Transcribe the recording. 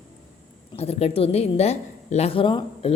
அதற்கடுத்து வந்து இந்த லகரம்.